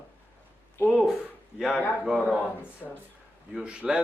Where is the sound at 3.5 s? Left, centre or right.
Centre.